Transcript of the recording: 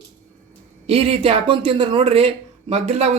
ಈ ರೀತಿ ಹಾಕೊಂಡು ತಿಂದ್ರೆ ನೋಡ್ರಿ ಮಗ್ಗಲ್ದಾಗ.